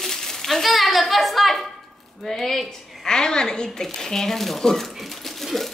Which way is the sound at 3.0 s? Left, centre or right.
Centre.